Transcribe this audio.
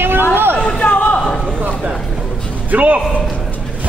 Get off!